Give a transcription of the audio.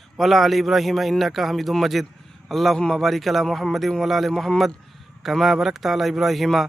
ওয়া আলা আলি ইব্রাহিমা ইন্নাকা হামিদুম মাজিদ। আল্লাহুম্মা বারিক আলা মুহাম্মাদিন ওয়া আলা আলি মুহাম্মাদ কামা বারাকতা আলা ইব্রাহিমা।